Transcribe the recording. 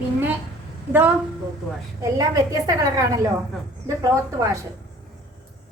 പിന്നെ ഇതോ? Cloth wash. എല്ലാം വ്യത്യസ്ത കളറാണല്ലോ. ഇത് ക്ലോത്ത് വാഷ്.